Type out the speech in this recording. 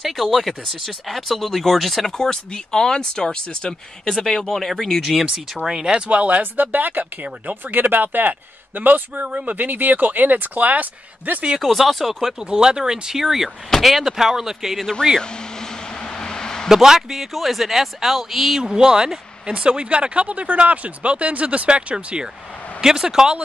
Take a look at this. It's just absolutely gorgeous. And of course, the OnStar system is available on every new GMC Terrain, as well as the backup camera. Don't forget about that. The most rear room of any vehicle in its class. This vehicle is also equipped with leather interior and the power liftgate in the rear. The black vehicle is an SLE1, and so we've got a couple different options, both ends of the spectrums here. Give us a call.